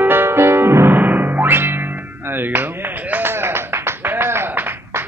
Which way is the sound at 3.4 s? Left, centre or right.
Right.